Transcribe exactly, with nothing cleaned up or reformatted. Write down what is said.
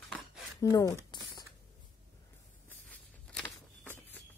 Notes.